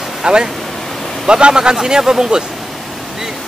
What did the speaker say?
Apanya? Bapak makan sini apa bungkus?